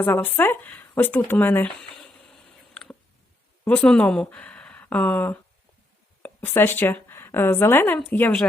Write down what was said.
Показала все. Ось тут у мене в основному все ще зелене, є вже.